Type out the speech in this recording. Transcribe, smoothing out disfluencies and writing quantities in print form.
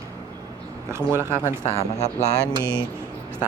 ขโมยราคา1,300นะครับ ร้านมี